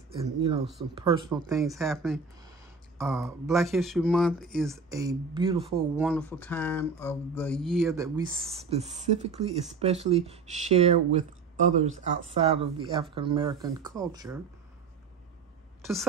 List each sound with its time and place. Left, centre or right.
0.7 s speech: centre
1.1 s speech: centre
1.6 s speech: centre
5.8 s speech: centre
15.8 s a woman's voice: centre